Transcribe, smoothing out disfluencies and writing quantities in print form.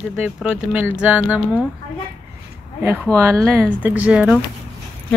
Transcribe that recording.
Εδώ η πρώτη μελιτζάνα μου. Έχω άλλες, δεν ξέρω.